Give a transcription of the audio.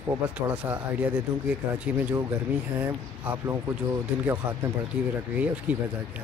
वो बस थोड़ा सा आइडिया दे दूँ कि कराची में जो गर्मी है, आप लोगों को जो दिन के औक़ात में बढ़ती हुई रख रही है, उसकी वजह क्या है।